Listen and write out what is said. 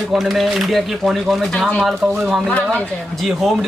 कोने में, इंडिया के कोने कोने में जहाँ माल कहोगे वहाँ मिल जाएगा जी। होम।